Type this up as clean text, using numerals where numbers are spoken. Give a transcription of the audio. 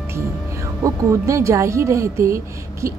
थी। वो कूदने जा ही रहे थे कि।